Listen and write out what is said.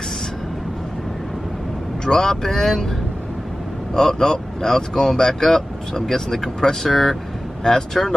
Drop in. Oh no, now it's going back up. So I'm guessing the compressor has turned